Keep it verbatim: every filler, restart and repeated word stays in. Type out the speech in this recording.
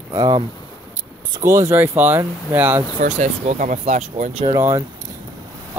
Um, school is very fun. Yeah, it's the first day of school, got my Flash Gordon shirt on.